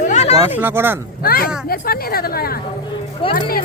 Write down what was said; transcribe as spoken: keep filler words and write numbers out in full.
পড়াশোনা করান?